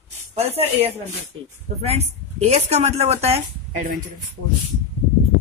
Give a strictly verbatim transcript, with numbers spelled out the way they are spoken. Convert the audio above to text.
Pulsar A S one fifty. तो friends, A S का मतलब होता है एडवेंचर स्पोर्ट्स।